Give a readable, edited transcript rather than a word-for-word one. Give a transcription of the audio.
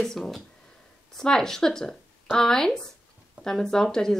Gizmo. Zwei Schritte. Eins, damit saugt er diese